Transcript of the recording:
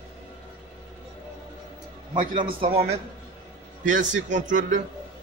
Makinamız tamamen PLC kontrollü.